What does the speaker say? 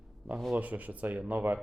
Наголошую, що це є нове.